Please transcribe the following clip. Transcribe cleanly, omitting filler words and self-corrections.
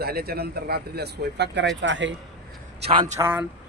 झाल्याच्या नंतर रात्रीला स्वयंपाक करायचा आहे छान छान.